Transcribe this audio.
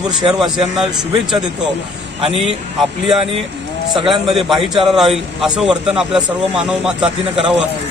शहरवासियांना शुभेच्छा देतो आणि आपली आणि सगळ्यांमध्ये भाईचारा राहील असं वर्तन आपल्या सर्व मानव जातीनं करावं.